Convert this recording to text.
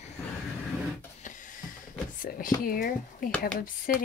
So here we have obsidian.